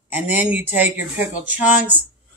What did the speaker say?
And then you take your pickle chunks.